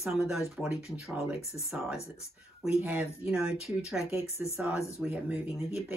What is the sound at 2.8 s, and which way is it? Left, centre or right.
Speech, right.